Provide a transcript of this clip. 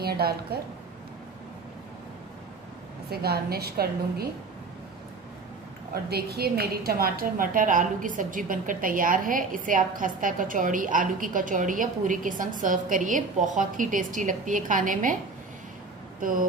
डालकर इसे गार्निश कर लूँगी। और देखिए मेरी टमाटर मटर आलू की सब्जी बनकर तैयार है। इसे आप खस्ता कचौड़ी, आलू की कचौड़ी या पूरी के संग सर्व करिए, बहुत ही टेस्टी लगती है खाने में। तो।